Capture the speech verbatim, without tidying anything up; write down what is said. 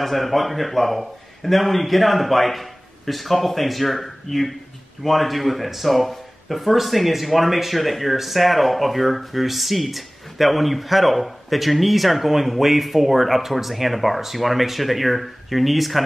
At about your hip level. And then when you get on the bike, there's a couple things you're, you, you wanna do with it. So the first thing is you wanna make sure that your saddle of your, your seat, that when you pedal, that your knees aren't going way forward up towards the handlebars. You wanna make sure that your, your knees kind of